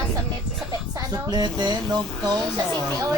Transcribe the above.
Sa ano? Suplete, long tone. Yung sa CPO.